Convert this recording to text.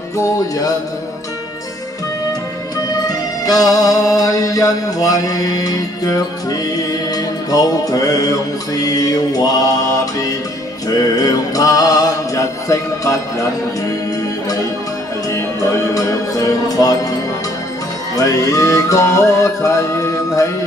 故人，皆因為着前途強笑話別，長嘆一聲不忍與你，連淚兩相分，離歌齊起。